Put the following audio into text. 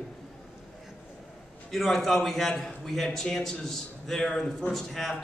You know, I thought we had chances there in the first half.